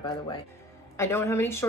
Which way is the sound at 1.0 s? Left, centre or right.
Centre.